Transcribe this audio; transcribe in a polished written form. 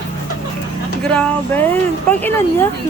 Grabe. Pang ilan niya?